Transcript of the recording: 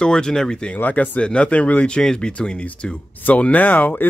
Storage and everything. Like I said, nothing really changed between these two. So now it's